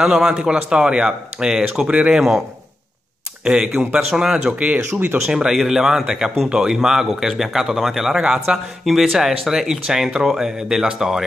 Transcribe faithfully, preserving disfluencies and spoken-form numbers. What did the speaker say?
Andando avanti con la storia, eh, scopriremo Eh, che un personaggio che subito sembra irrilevante, che è appunto il mago che è sbiancato davanti alla ragazza, invece essere il centro eh, della storia.